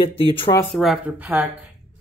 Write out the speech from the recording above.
Get the Atrociraptor pack.